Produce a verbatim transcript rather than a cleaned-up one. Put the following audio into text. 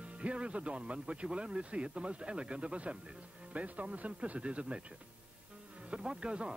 Here is adornment which you will only see at the most elegant of assemblies, based on the simplicities of nature. But what goes on?